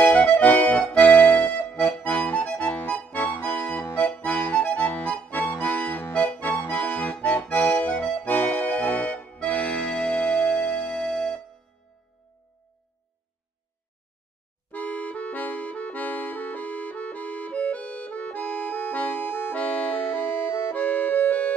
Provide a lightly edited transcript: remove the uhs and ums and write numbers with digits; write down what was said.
(no speech)